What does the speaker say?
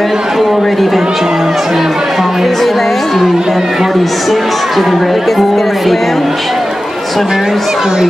Red Pool Ready Bench announcement. Calling swimmers through event 46 to the Red Pool Ready Bench. Swimmers through